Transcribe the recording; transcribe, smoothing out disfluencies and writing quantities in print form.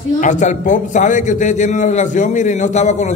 Hasta el Pop sabe que ustedes tienen una relación, mire, y no estaba con nosotros.